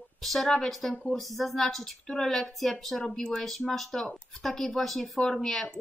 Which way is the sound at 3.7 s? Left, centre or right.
Centre.